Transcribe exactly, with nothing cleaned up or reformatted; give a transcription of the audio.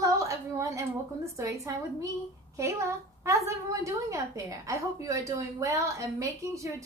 Hello everyone, and welcome to Storytime with me, Kayla. How's everyone doing out there? I hope you are doing well and making sure to